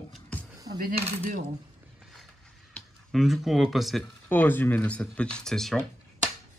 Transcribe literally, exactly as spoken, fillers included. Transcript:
Un bénéfice de deux euros. Donc du coup, on va passer au résumé de cette petite session.